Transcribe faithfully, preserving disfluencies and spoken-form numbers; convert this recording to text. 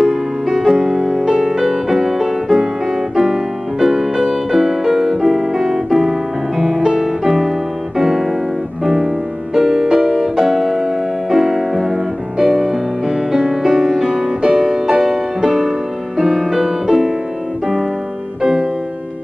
(no speech)